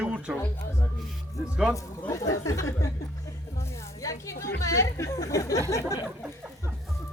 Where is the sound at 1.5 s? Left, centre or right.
Centre.